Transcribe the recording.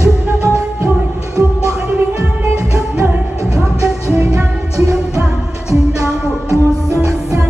Chúc năm mới thôi, cùng mọi điều bình an đến khắp nơi, khắp đất trời nắng chiều vàng, chừng nào một mùa xuân sang.